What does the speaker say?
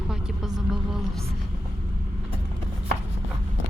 В хаті позабивали все.